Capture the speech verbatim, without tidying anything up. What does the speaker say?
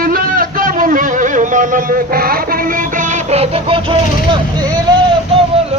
లోకములో మనము పాపులుగా బ్రతుకుచున్న ఈ లోకములో.